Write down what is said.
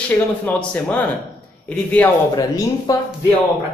Chega no final de semana, ele vê a obra limpa, vê a obra